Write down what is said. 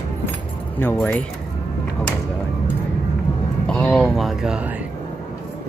No way. Oh my god. Oh my god.